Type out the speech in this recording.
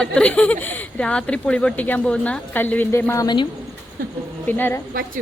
രാത്രി പുളി പൊട്ടിക്കാൻ പോകുന്ന കല്ലുവിന്റെ മാമനും പിന്നെ ആരാ?